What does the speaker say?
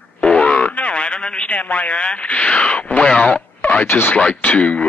Or... No, I don't understand why you're asking. Well, I just like to